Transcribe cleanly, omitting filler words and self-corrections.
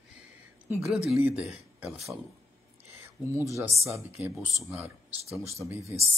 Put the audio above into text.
Um grande líder, ela falou. O mundo já sabe quem é Bolsonaro. Estamos também vencendo.